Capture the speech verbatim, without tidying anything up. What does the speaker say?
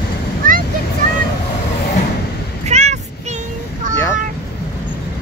Look, it's on Crafting car. Yep.